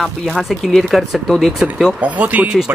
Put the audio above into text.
आप यहाँ से क्लियर कर सकते हो, देख सकते हो। बहुत ही।